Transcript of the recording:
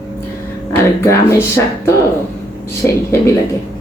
আর গ্রামের শাক তো সেই হেভি লাগে।